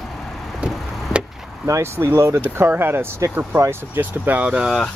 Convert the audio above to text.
Nicely loaded. The car had a sticker price of just about